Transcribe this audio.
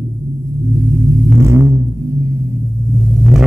(no speech)